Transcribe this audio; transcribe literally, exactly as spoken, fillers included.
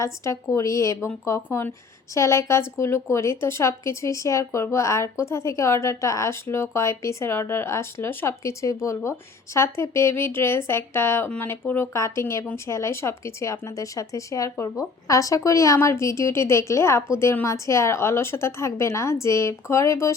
কাজটা করি এবং কখন সেলাই কাজগুলো করি, তো সব কিছুই শেয়ার করব। আর কোথা থেকে অর্ডারটা আসলো, কয় পিসের অর্ডার আসলো সব কিছুই বলবো। সাথে বেবি ড্রেস একটা মানে পুরো কাটিং এবং সেলাই সব কিছুই আপনাদের সাথে শেয়ার করব। আশা করি আমার ভিডিওটি দেখলে আপুদের মাঝে আর অলসতা থাকবে না যে ঘরে বসে।